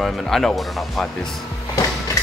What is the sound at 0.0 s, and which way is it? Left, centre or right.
Speech, centre.